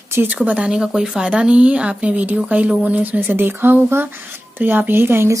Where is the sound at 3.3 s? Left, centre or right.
Right.